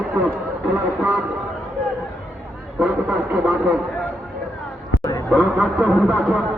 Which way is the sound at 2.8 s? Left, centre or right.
Centre.